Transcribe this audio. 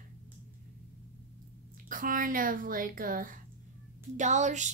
Kind of like a dollar.